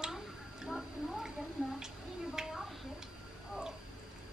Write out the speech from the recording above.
Dr. Morgan, the senior biologist. Oh.